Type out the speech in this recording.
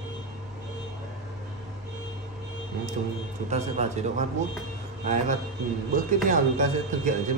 Chúng ta sẽ vào chế độ fastboot. Đấy, và bước tiếp theo chúng ta sẽ thực hiện ở trên.